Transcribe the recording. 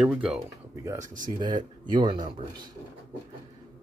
Here we go. Hope you guys can see that. Your numbers.